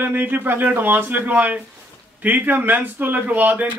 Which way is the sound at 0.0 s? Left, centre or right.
Right.